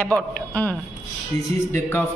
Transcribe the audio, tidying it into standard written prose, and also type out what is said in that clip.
About. This is deck of